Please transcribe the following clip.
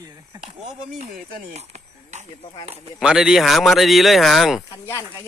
โอ้บ่มีมือตัวนี้ เห็ดบ่พันกับเห็ด มาได้ดีหางมาได้ดีเลยหาง คันย่านก็